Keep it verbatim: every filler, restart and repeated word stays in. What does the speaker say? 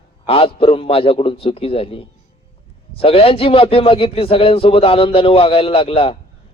आजपर्यंत माझ्याकडून चुकी झाली. सगळ्यांची माफी मागितली, सगळ्यांसोबत आनंदाने वागायला लागला.